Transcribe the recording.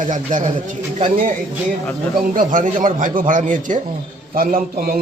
দেখা যাচ্ছে এখানে যে গোডাউনটা ভাড়া নিয়েছে, আমার ভাইপো ভাড়া নিয়েছে, তার নাম তমং।